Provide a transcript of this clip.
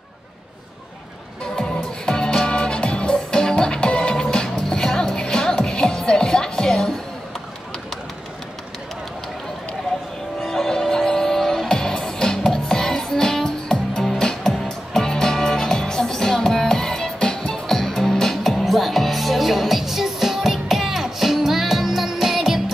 Honk, honk, hit the klaxon. What time is it now? Time for summer. One, two. 좀 미친 소리 같지만 난 내게.